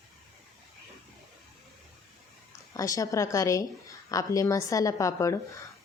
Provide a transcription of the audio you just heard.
अशा प्रकारे आपले मसाला पापड.